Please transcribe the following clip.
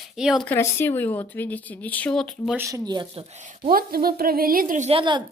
И он красивый, вот, видите, ничего тут больше нету. Вот мы провели, друзья, на